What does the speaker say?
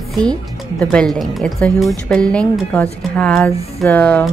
See the building. It's a huge building because it has